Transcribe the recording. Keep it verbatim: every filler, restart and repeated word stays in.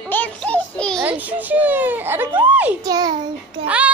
Ay, shishi! Aragoy! Ah!